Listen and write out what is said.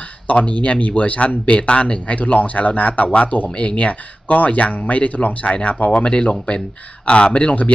ตอนนี้เนี่ยมีเวอร์ชัน beta 1ให้ทดลองใช้แล้วนะ แต่ว่าตัวผมเองเนี่ยก็ยังไม่ได้ทดลองใช้นะครับ เพราะว่าไม่ได้ลงทะเบียน